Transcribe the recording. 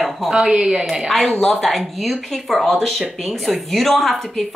Home. Oh, yeah. I love that. And you pay for all the shipping, so you don't have to pay for